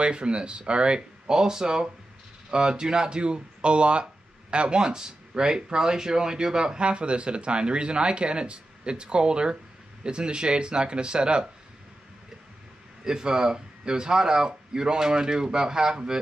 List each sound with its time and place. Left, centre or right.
0.0 s speech: right
13.0 s speech: centre